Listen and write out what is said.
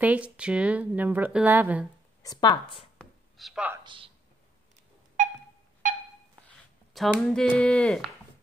Page 2, number 11. Spots. Spots. 점들.